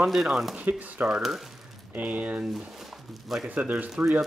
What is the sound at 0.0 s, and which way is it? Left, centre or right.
Speech, centre.